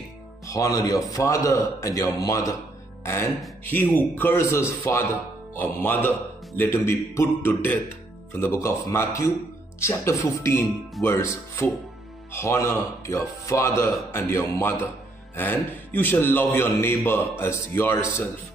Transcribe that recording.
Honor your father and your mother, and he who curses father or mother, let him be put to death. From the book of Matthew, chapter 15, verse 4. Honor your father and your mother, and you shall love your neighbor as yourself.